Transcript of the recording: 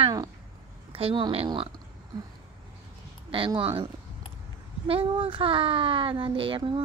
ใครง่วงแม่ง่วง แม่ง่วง แม่ง่วงค่ะนาเดียยังไม่ง่วง